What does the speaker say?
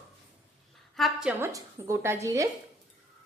Half চামচ গোটা জিরে।